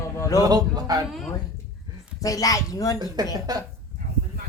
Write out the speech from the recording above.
ลม โอ้ย ใส่ลายอีเงินอีกแล้ว